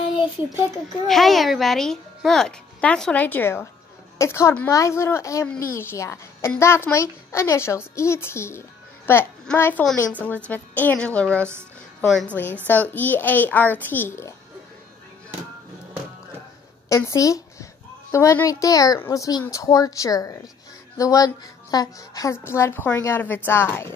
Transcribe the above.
And if you pick a girl. Hey everybody, look, that's what I drew. It's called My Little Amnesia, and that's my initials, E.T. But my full name's Elizabeth Angela Rose Thornsley, so EART. And see, the one right there was being tortured. The one that has blood pouring out of its eyes.